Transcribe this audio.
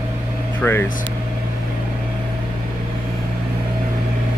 Trays.